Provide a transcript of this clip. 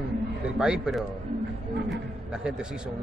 Del país, pero la gente se hizo un